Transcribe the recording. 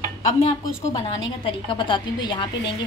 अब मैं आपको इसको बनाने का तरीका बताती हूँ। तो यहाँ पे लेंगे।